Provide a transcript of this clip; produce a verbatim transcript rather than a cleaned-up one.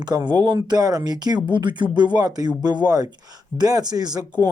Волонтерам, яких будуть убивати і вбивають. Де цей закон?